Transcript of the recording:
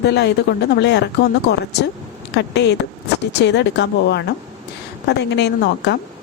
കൂടുതലായതുകൊണ്ട് നമ്മൾ ഇറക്കം ഒന്ന് കുറച്ച് കട്ട് ചെയ്ത് സ്റ്റിച്ച് ചെയ്ത് എടുക്കാൻ പോവാണ്. അപ്പോൾ അതെങ്ങനെയെന്ന് നോക്കാം.